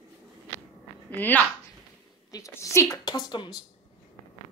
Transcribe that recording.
No. These are secret customs.